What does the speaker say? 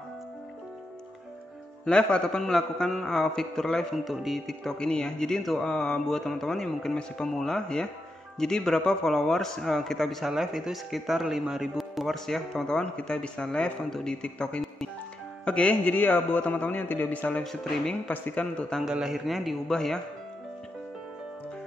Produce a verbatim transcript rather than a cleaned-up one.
live ataupun melakukan uh, fitur live untuk di TikTok ini ya. Jadi untuk uh, buat teman-teman yang mungkin masih pemula ya. Jadi berapa followers uh, kita bisa live itu sekitar lima ribu followers ya teman-teman, kita bisa live untuk di TikTok ini. Oke, jadi uh, buat teman-teman yang tidak bisa live streaming, pastikan untuk tanggal lahirnya diubah ya.